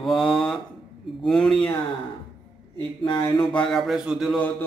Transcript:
ગુણ્યા એકના એનો ભાગ આપણે શોધેલો હતો.